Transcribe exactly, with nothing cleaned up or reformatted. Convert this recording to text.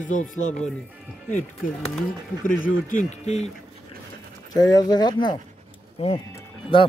За отслабване. Ей, тук, покрай животинките и... Че я захапна. О, да.